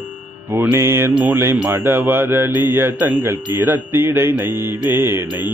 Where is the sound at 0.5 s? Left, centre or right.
Right.